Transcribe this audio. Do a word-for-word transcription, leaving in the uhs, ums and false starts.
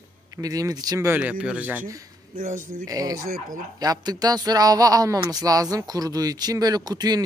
Bildiğimiz için böyle yapıyoruz yani. Bildiğimiz için biraz dedik Ee, fazla yapalım. Yaptıktan sonra hava almaması lazım kuruduğu için. Böyle kutunun.